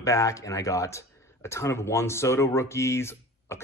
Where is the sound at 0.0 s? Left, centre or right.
Centre.